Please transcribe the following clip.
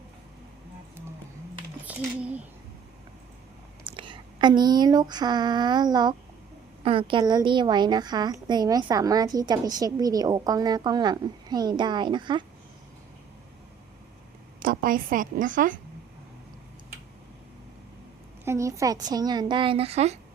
โอเค อันนี้ลูกค้าล็อกแกลเลอรี่ไว้นะคะ เลยไม่สามารถที่จะไปเช็ควิดีโอกล้องหน้ากล้องหลังให้ได้นะคะ ต่อไปแฟลชนะคะ อันนี้แฟลชใช้งานได้นะคะ